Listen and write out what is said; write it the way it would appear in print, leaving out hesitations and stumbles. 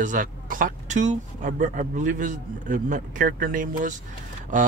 Is Klaatu, I believe his character name was.